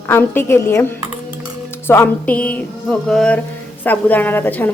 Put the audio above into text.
आमटी केली आहे. सो आमटी, भगर, साबुदाणाला आता छान.